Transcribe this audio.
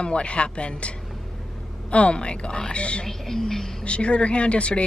What happened? Oh my gosh. She hurt her hand yesterday.